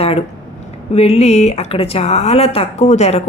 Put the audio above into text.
వెళ్ళి అక్కడ చాలా తక్కువ ధరకు.